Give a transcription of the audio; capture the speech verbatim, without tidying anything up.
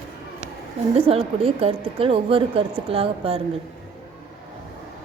என்று சொல்லக்கூடிய கருத்துக்கள் ஒவ்வொரு கருத்துக்களாக பாருங்கள்.